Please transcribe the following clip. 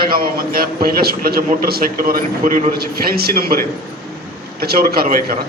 गावामधल्या पहिल्या सुटलाच्या मोटरसायकलवर आणि फोर व्हीलरचे फॅन्सी नंबर आहेत, त्याच्यावर कारवाई करा.